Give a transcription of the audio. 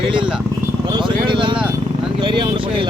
ಹೇಳಿಲ್ಲ. ಅವ್ರು ಹೇಳಿಲ್ಲ, ನನಗೆ ಧೈರ್ಯವನ್ನು ಕೊಟ್ಟಿಲ್ಲ.